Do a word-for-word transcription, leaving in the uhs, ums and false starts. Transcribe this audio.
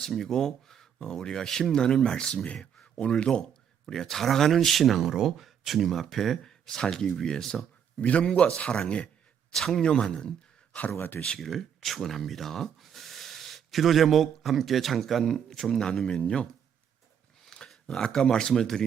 말씀이고 우리가 힘나는 말씀이에요. 오늘도 우리가 자라가는 신앙으로 주님 앞에 살기 위해서 믿음과 사랑에 창념하는 하루가 되시기를 축원합니다. 기도 제목 함께 잠깐 좀 나누면요. 아까 말씀을 드린